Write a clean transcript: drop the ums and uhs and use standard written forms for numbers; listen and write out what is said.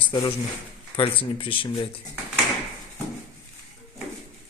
Осторожно, пальцы не прищемляйте.